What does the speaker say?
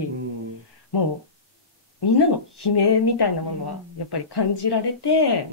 もうみんなの悲鳴みたいなものはやっぱり感じられて。